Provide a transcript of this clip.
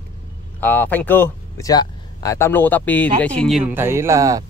Phanh cơ, được chưa ạ? Tam lô tapi thì các anh chị nhìn thấy là.